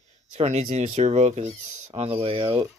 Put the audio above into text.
This car needs a new servo because it's on the way out.